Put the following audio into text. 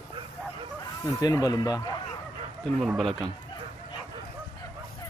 Nanti lumba-lumba. Itu lumba-lumba balakang.